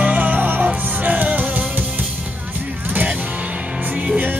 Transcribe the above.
Ocean to get to you.